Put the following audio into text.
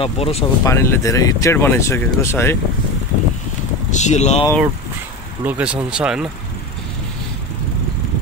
वर्षाको पानीले धेरै हिटेड बनाइसकेको छ है। Chill out location छ हैन।